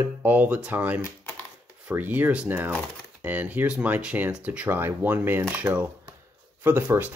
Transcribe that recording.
All the time for years now, and here's my chance to try One Man Show for the first